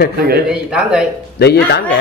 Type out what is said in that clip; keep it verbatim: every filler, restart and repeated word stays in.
Đi gì tám đi. Đi với tám kìa.